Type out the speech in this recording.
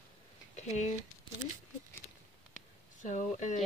Okay. So, and then.